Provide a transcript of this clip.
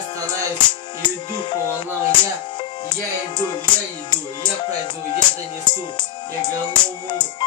Стараюсь и иду по волнам я иду, я иду, я пройду, я донесу, я голову.